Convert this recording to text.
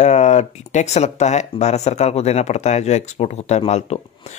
Tax लगता है, भारत सरकार को देना पड़ता है जो एक्सपोर्ट होता है माल तो।